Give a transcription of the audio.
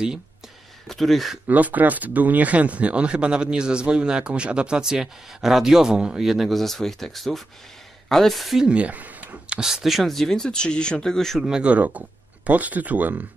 Których Lovecraft był niechętny. On chyba nawet nie zezwolił na jakąś adaptację radiową jednego ze swoich tekstów, ale w filmie z 1967 roku pod tytułem